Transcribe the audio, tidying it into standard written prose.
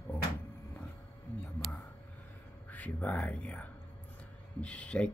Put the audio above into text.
Om Namah Shivaya.